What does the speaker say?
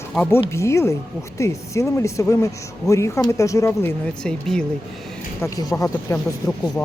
Або білий, ух ти, з цілими лісовими горіхами та журавлиною. Цей білий. Так їх багато прям роздрукували.